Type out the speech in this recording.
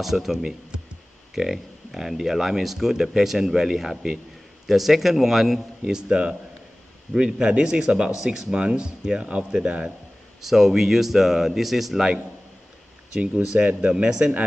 Osteotomy. Okay, and the alignment is good. The patient very happy. The second one is the repair. This is about 6 months, yeah, after that. So we use this is like Jinku said, the mesenteric.